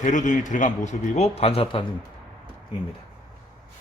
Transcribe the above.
가로등이 들어간 모습이고 반사판입니다.